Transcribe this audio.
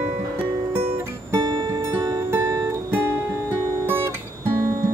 (no speech)